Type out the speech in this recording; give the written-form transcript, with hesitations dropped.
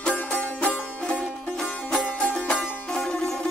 (no speech)